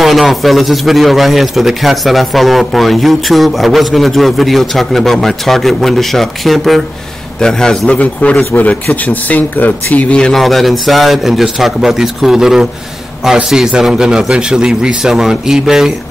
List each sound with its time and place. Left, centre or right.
0.0 s a man's voice: centre
8.0 s speech: centre
10.2 s a man's voice: centre